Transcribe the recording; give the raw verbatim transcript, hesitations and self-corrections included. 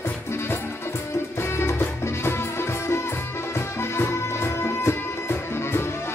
(no speech)